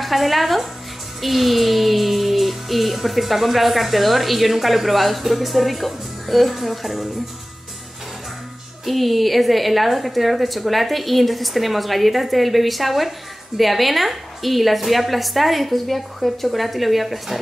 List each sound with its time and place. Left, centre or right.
0.0 s music: centre
8.8 s music: centre